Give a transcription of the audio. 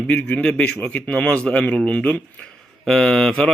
Bir günde 5 vakit namazla emrolundum.